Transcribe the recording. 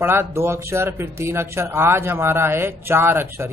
पढ़ा, 2 अक्षर, फिर 3 अक्षर, आज हमारा है 4 अक्षर।